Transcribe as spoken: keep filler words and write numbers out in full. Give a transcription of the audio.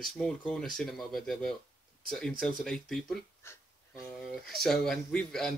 Small corner cinema where there were in total eight people. Uh, so and we've and.